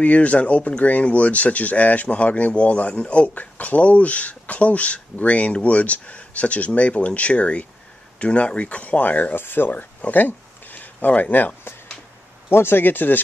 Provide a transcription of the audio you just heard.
Be used on open grain woods such as ash, mahogany, walnut, and oak. Close grained woods such as maple and cherry do not require a filler. Okay? All right, now, once I get to this